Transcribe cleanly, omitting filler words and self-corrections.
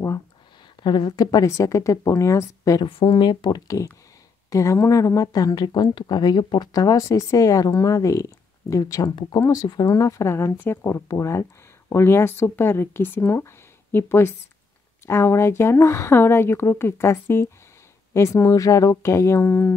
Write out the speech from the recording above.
Wow. La verdad que parecía que te ponías perfume porque te daba un aroma tan rico en tu cabello. Portabas ese aroma del champú como si fuera una fragancia corporal. Olía súper riquísimo y pues ahora ya no. Ahora yo creo que casi es muy raro que haya un